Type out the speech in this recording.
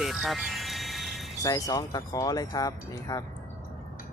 ษครับ ใส่สองตะขอเลยครับนี่ครับ